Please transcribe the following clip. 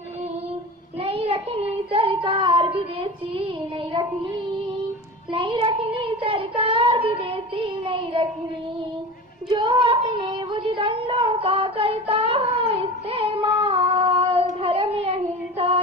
नहीं रखनी सरकार विदेशी, नहीं रखनी, नहीं रखनी सरकार विदेशी, नहीं रखनी। जो अपने बुझ डंडों का करता हो इस्तेमाल, धर्म अहिंसा।